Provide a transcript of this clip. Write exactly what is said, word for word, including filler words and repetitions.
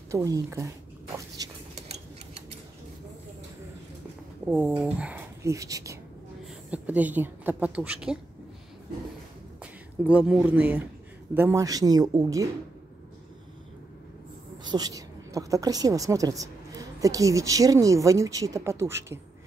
Тоненькая курточка. О, лифчики. Так, подожди, топотушки. Гламурные домашние уги. Слушайте, так-то красиво смотрятся. Такие вечерние вонючие топотушки.